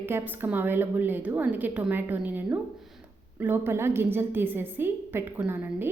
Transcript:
Capsicum available లేదు, అందుకే టొమాటోని నేను లోపల గింజలు తీసేసి పెట్టుకున్నానండి.